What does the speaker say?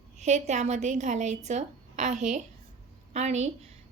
हे त्यामध्ये घालायचं आहे आणि.